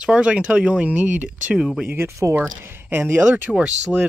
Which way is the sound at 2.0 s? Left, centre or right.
Right.